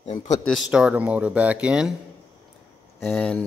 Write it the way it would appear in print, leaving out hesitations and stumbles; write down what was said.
And put this starter motor back in and